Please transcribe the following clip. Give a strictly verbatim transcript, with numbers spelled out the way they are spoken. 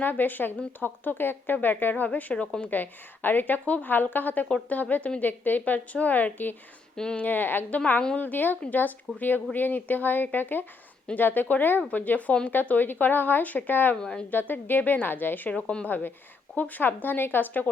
বেশ একদম থকথকে একটা ব্যাটার হবে সেরকমটাই। আর এটা খুব হালকা হাতে করতে হবে, তুমি দেখতেই পাচ্ছ আর কি, একদম আঙুল দিয়ে জাস্ট ঘুরিয়ে ঘুরিয়ে নিতে হয় এটাকে, যাতে করে যে ফোমটা তৈরি করা হয় সেটা যাতে ডেবে না যায় সেরকমভাবে। খুব সাবধানে এই কাজটা।